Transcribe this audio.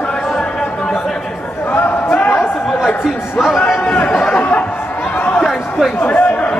Team Awesome look like Team Slow. You guys playing too slow.